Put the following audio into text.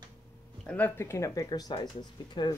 I love picking up bigger sizes because